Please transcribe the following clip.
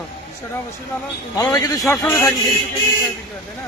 সেটা অবশ্যই ভালো। ভালো কিন্তু সবসময় থাকি। কেজি হিসাবে বিক্রি হয়, তাই না?